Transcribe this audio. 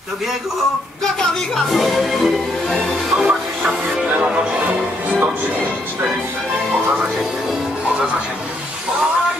Do biegu! Gotowi, gazu! 125 mile na godzinę, 134 mile. Poza zasięgiem, poza zasięgiem, poza zasięgiem.